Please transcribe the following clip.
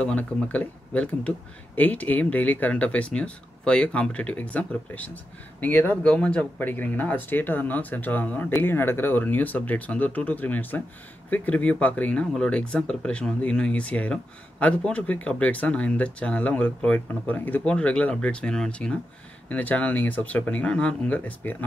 வணக்கம் மக்களே, welcome to 8 AM daily current affairs news for your competitive exam preparations. நீங்கள் ஏதாவது கவர்மெண்ட் ஜாப் படிக்கிறீங்கன்னா, அது ஸ்டேட்டாக இருந்தாலும் சென்ட்ரலாக இருந்தாலும், டெய்லி நடக்கிற ஒரு நியூஸ் அப்டேட்ஸ் வந்து ஒரு 2 to 3 மினிட்ஸில் குவிக் ரிவ்யூ பார்க்குறீங்கன்னா உங்களோட எக்ஸாம் ப்ரிப்பரேஷன் வந்து இன்னும் ஈஸியாயிரும். அது போன்ற குவிக் அப்டேட்ஸ் தான் நான் இந்த சேனலில் உங்களுக்கு ப்ரொவைட் பண்ண போகிறேன். இது போன்ற ரெகுலர் அப்டேட்ஸ் வேணும்னு நினச்சிங்கன்னா இந்த சேனல் நீங்கள் சப்ஸ்கிரைப் பண்ணிங்கன்னா. நான் உங்கள் எஸ்பிஆர்.